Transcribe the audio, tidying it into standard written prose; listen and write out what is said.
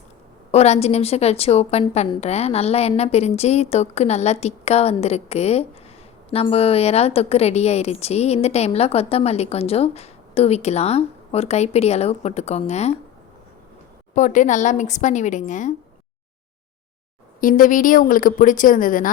ஒரு 5 நிமிஷம் கழித்து ஓப்பன் பண்ணுறேன். நல்லா எண்ணெய் பிரிஞ்சு தொக்கு நல்லா திக்காக வந்திருக்கு. நம்ம இறால் தொக்கு ரெடி ஆயிருச்சு. இந்த டைமில் கொத்தமல்லி கொஞ்சம் தூவிக்கலாம். ஒரு கைப்பிடி அளவு போட்டுக்கோங்க. போட்டு நல்லா மிக்ஸ் பண்ணி விடுங்க. இந்த வீடியோ உங்களுக்கு பிடிச்சிருந்ததுன்னா